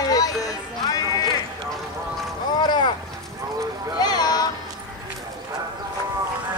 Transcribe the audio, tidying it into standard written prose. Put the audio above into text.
Bora! Yeah.